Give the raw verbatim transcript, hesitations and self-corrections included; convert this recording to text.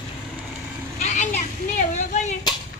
Anh, anh đặtគ្នាវិញ។